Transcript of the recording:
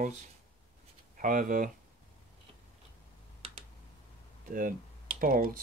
However, the bolts